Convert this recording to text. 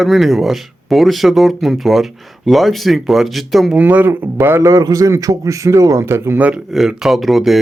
Münih var. Borussia Dortmund var. Leipzig var. Cidden bunlar Bayer Leverkusen'in çok üstünde olan takımlar kadro.